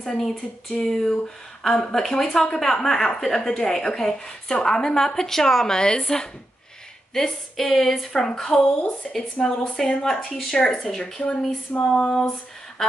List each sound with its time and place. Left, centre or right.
0.0 s a woman's voice: centre
11.9 s female singing: centre